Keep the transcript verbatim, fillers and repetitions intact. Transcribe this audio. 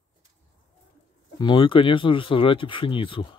Ну и, конечно же, сажать и пшеницу.